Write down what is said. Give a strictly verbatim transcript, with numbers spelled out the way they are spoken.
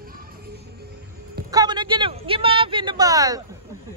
Come on, give, give Marvin the ball.